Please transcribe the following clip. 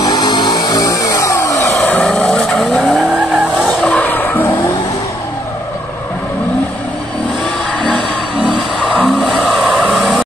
(no speech)